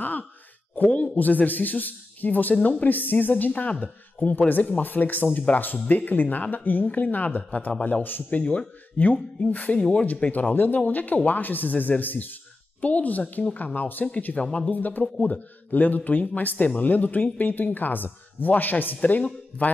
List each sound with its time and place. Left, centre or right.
0.0 s speech: left
10.5 s speech: left